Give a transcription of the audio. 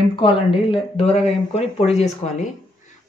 ఎంపుకోవాలండి, దూరగా ఎంపుకొని పొడి చేసుకోవాలి.